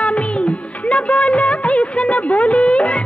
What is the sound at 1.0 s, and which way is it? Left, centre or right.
Music of bollywood, left.